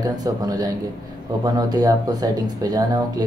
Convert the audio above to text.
Icon से open हो जाएंगे। ओपन होते ही आपको सेटिंग्स पे जाना हो, क्लिक।